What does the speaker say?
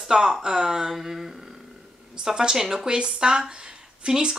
Sto facendo questa, finisco.